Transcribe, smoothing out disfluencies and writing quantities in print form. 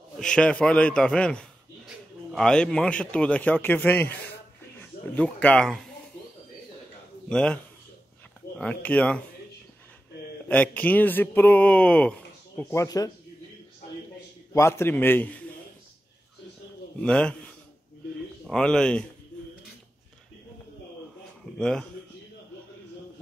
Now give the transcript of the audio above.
Chefe, olha aí, tá vendo? Aí mancha tudo, aqui é o que vem do carro, né? Aqui, ó. É 15 pro quanto é? 4,5, né? Olha aí, né?